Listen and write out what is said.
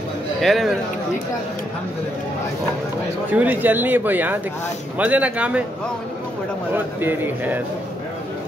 خیر ہے میرا۔ ٹھیک۔ چھری چلنی ہے بھائی، یہاں دیکھ۔ مزے نا کام ہے۔ او تیری خیر۔